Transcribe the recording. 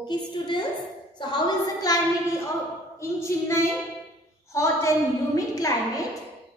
Okay students, so how is the climate in Chennai? Hot and humid climate.